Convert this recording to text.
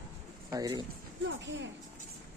Hai ri. No khe.